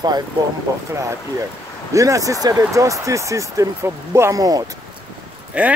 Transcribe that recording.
5 bumboclaat year. Yuh nuh see seh di justice system fi bomb out. Eh?